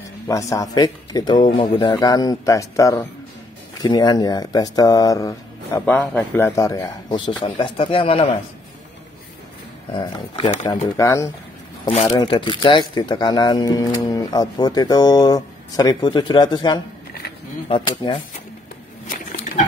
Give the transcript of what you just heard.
Mas Safik itu menggunakan tester ginian ya, tester apa regulator ya, khususan. Testernya mana Mas? Nah, biar diambilkan. Kemarin udah dicek di tekanan output itu 1700 kan outputnya.